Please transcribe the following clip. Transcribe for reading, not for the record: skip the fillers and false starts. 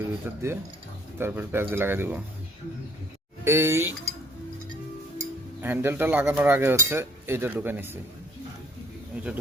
ভিতর দিয়ে তারপরে প্যাচ দিয়ে লাগাই দিব। এই হ্যান্ডেলটা লাগানোর আগে হচ্ছে এইটা ঢুকে নিছি, এইটা।